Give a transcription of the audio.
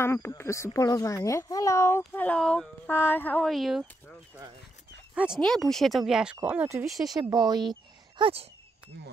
Mam po prostu polowanie. Hello, hello, hi, how are you? Chodź, nie bój się, Tobiaszku. On oczywiście się boi. Chodź.